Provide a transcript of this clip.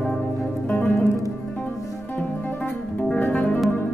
(no speech)